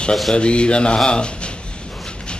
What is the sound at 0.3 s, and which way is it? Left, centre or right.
Music, left.